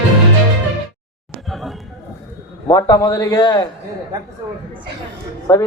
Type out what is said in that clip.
ಮೊಟ್ಟ ಮೊದಲಿಗೆ.